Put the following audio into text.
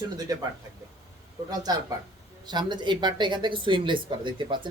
পিছনে দুইটা পার্ট থাকবে, টোটাল 4 পার্ট। সামনে এই পার্টটা এখান থেকে সুইমলেস করা দেখতে পাচ্ছেন।